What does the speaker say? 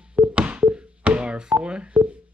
Bar 4.